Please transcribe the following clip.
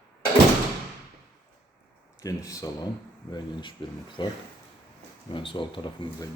Geniş salon ve geniş bir mutfak. Hemen sol tarafımızda.